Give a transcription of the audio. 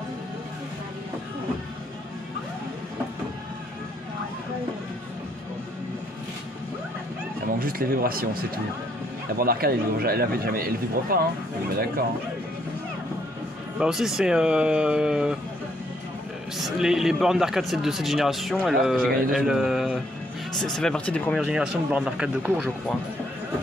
Ça manque juste les vibrations, c'est tout. La borne d'arcade, elle vibre pas, hein. On est d'accord. Hein. Bah aussi, c'est les bornes d'arcade de cette génération, Ah, j'ai gagné 2 secondes. Ça fait partie des premières générations de bornes d'arcade de cours, je crois.